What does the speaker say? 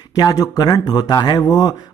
क्या जो करंट होता है वो